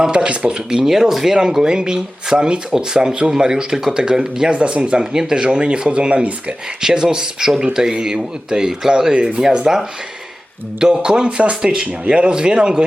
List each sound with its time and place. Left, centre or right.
0.0 s speech: centre
0.9 s speech: centre
4.5 s speech: right
9.3 s speech: right
11.0 s speech: right